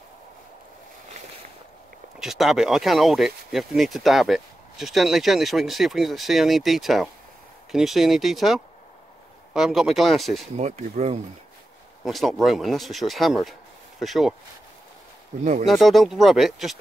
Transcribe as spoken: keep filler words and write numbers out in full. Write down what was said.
Just dab it. I can't hold it. You have to need to dab it. Just gently, gently, so we can see if we can see any detail. Can you see any detail? I haven't got my glasses. It might be Roman. Well, it's not Roman, that's for sure. It's hammered, for sure. Well, no, no, don't, don't rub it. Just